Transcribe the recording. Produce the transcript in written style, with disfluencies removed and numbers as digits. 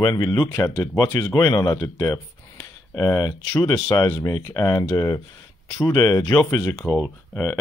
When we look at it, what is going on at the depth, through the seismic and through the geophysical